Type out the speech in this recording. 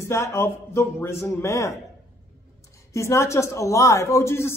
that of the risen man. He's not just alive. Oh, Jesus